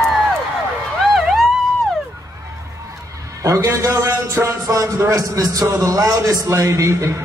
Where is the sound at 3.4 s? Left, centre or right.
Right.